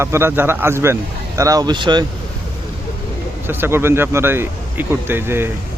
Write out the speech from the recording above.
আপনারা যারা আসবেন তারা অবশ্যই চেষ্টা করবেন যে আপনারা করতে, যে।